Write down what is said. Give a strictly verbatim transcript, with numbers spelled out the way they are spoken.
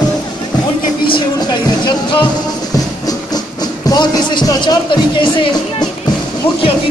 उनके पीछे उनका यह जत्था बहुत ही शिष्टाचार तरीके से मुख्य अतिथि।